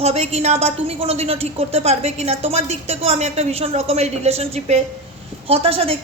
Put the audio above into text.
হবে কি না, বা তুমি কোনোদিনও ঠিক করতে পারবে কি না, তোমার দিক থেকেও আমি একটা ভীষণ রকমের রিলেশনশিপে হতাশা দেখতে।